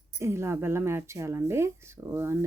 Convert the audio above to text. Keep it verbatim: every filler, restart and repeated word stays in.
ఇలా బెల్లం యాడ్ చేయాలండి. సో.